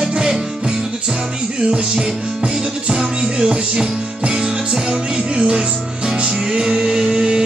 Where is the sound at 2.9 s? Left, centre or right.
Centre.